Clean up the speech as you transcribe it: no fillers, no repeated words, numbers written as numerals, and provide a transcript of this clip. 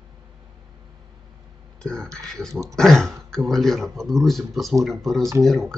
Так, сейчас мы кавалера подгрузим, посмотрим по размерам.